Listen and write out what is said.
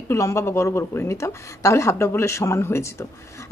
একটু লম্বা বা বড় বড় করে নিতাম, তাহলে হাফ ডাবলের সমান হয়ে যেত।